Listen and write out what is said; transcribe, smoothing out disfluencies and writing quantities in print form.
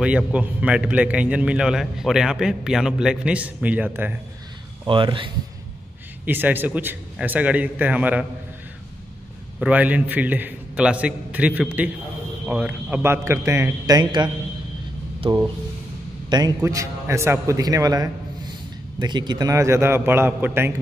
वही आपको matte black का इंजन मिलने वाला है और यहाँ पे piano black finish मिल जाता है। और इस साइड से कुछ ऐसा गाड़ी दिखता है हमारा royal Enfield classic 350। और अब बात करते हैं टैंक का, तो टैंक कुछ ऐसा आपको दिखने वाला है। देखिए कितना ज़्यादा बड़ा आपको टैंक।